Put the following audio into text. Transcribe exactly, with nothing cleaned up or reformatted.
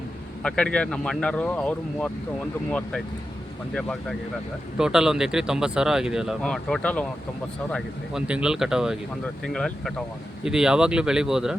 ಆ ಕಡೆಗೆ ನಮ್ಮ ಅಣ್ಣರು ಅವರು ಮೂವತ್ತು ಒಂದು ಮೂವತ್ತೈತಿ ಒಂದೇ ಭಾಗದಾಗ ಇರೋದು. ಟೋಟಲ್ ಒಂದು ಎಕರೆ ತೊಂಬತ್ತು ಸಾವಿರ ಆಗಿದೆಯಲ್ಲ? ಹಾಂ, ಟೋಟಲ್ ತೊಂಬತ್ತು ಸಾವಿರ ಆಗಿದೆ. ಒಂದು ತಿಂಗಳಲ್ಲಿ ಕಟಾವು ಆಗಿದೆ. ಒಂದು ತಿಂಗಳಲ್ಲಿ ಕಟಾವು ಆಗಿದೆ. ಇದು ಯಾವಾಗಲೂ ಬೆಳಿಬೋದ್ರಾ?